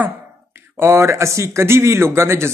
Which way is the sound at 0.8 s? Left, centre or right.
Right.